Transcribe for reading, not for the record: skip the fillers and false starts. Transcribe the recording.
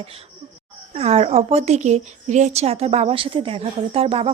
আর অপরদিকে রেচা তার বাবার সাথে দেখা করে। তার বাবা।